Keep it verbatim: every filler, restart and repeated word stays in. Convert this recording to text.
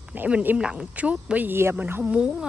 Nãy mình im lặng một chút bởi vì mình không muốn.